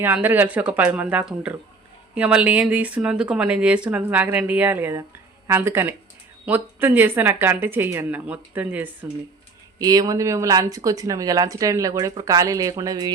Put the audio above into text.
ఇక అందరు కలిసి ఒక 10 మంది దాకా ఉంటారు. ఇక మళ్ళీ నేను తీస్తున్నందుకు, మళ్ళీ నేను చేస్తున్నందుకు నాకు రెండు ఇవ్వాలి కదా. అందుకనే మొత్తం చేస్తాను అక్క అంటే చెయ్యి అన్న, మొత్తం చేస్తుంది. ఏముంది, మేము లంచ్కి వచ్చినాం. ఇక లంచ్ టైంలో కూడా ఇప్పుడు ఖాళీ లేకుండా వీడియో.